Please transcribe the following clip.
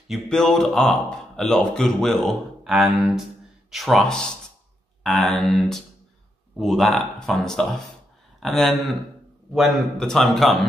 You build up a lot of goodwill and trust and all that fun stuff. And then when the time comes,